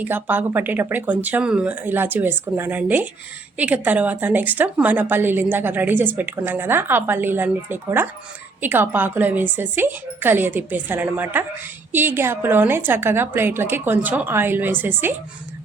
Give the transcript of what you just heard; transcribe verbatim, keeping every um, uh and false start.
ఇక పాకు పట్టేటప్పుడే కొంచెం ఇలాచి వేసుకున్నానండి. ఇక తర్వాత నెక్స్ట్ మన పల్లీలు ఇందాక రెడీ చేసి పెట్టుకున్నాం కదా, ఆ పల్లీలన్నింటినీ కూడా ఇక ఆ పాకులో వేసేసి కలియ తిప్పేసాను అనమాట. ఈ గ్యాప్లోనే చక్కగా ప్లేట్లకి కొంచెం ఆయిల్ వేసేసి.